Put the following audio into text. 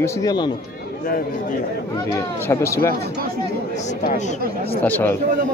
ماشي ديال لانوط؟ لا بلدية. بلدية. شحال باش تباعت؟ 16. 16000.